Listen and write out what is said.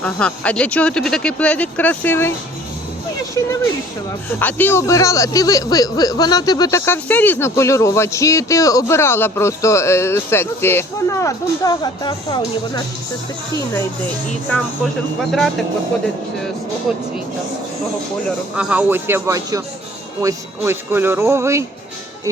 Ага. А для чого тобі такий пледик красивий? Ну, я ще не вирішила. А ти обирала, вона в тебе така вся різнокольорова, чи ти обирала просто секції? Ну, це ж вона Дундага та Кауні, вона ж все секційна йде. І там кожен квадратик виходить свого цвіта, свого кольору. Ага, ось я бачу. Ось кольоровий.